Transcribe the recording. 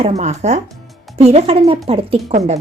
பிரகடனப்படுத்திக் கொண்டவர்.